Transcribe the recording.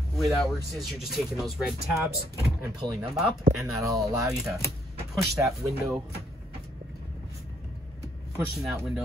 The way that works is you're just taking those red tabs and pulling them up, and that'll allow you to push that window, pushing that window.